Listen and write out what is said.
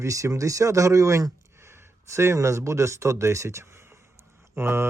80 гривень. Цей у нас буде 110.